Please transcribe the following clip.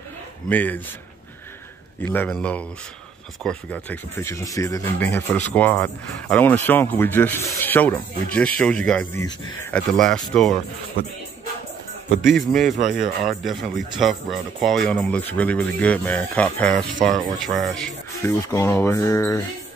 Mids, 11 lows. Of course, we gotta take some pictures and see if there's anything here for the squad. I don't wanna show them because we just showed them. We just showed you guys these at the last store. But these mids right here are definitely tough, bro. The quality on them looks really, really good, man. Cop pass, fire, or trash. See what's going on over here.